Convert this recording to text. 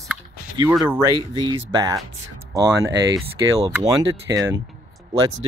If you were to rate these bats on a scale of 1 to 10, let's do